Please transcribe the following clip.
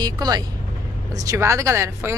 Veículo aí. Positivado, galera. Foi um